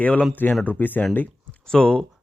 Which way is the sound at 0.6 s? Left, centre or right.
Left.